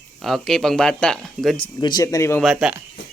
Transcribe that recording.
Okay, pangbata. Good shit na ni pangbata.